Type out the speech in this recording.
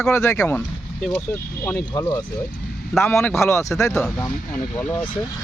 করা যায় কেমন? এবছর অনেক ভালো আছে ভাই। দাম অনেক ভালো আছে, তাই তো? দাম অনেক ভালো আছে।